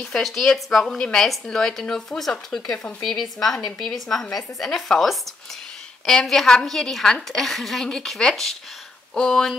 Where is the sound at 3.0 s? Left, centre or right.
Centre.